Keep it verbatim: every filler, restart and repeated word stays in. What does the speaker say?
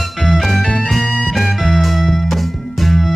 (no speech)